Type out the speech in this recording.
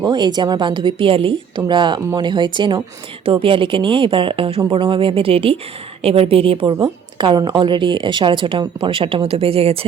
এই যে আমার বান্ধবী পিয়ালি, তোমরা মনে হয় চেনো। তো পিয়ালিকে নিয়ে এবার সম্পূর্ণভাবে আমি রেডি, এবার বেরিয়ে পড়বো, কারণ অলরেডি 6:30 6:45 মতো বেজে গেছে।